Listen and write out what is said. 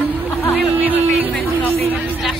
We were being photographed.